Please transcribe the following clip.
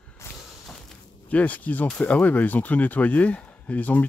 Qu'est-ce qu'ils ont fait? Ah ouais, bah ils ont tout nettoyé et ils ont mis